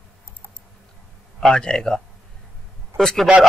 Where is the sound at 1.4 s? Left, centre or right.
Centre.